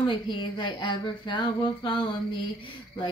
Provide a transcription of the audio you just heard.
Only peace I ever felt will follow me. Like.